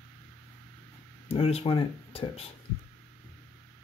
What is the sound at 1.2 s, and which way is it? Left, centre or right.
Speech, left.